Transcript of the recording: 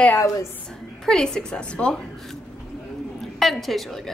I was pretty successful. And it tastes really good.